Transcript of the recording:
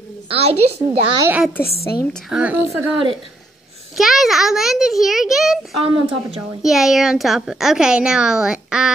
I just died at the same time. I don't know if I got it. Guys, I landed here again? I'm on top of Jolly. Yeah, you're on top. Okay, now I.